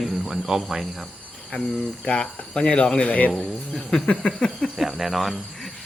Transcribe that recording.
อันอ้อมหอยนี่ครับ อันกะพ่อใหญ่รองนี่แหละเฮ็ด โอ้แซ่บแน่นอน